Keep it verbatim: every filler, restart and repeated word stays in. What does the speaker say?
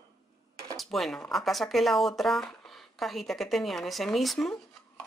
Bueno, acá saqué la otra cajita que tenía en ese mismo.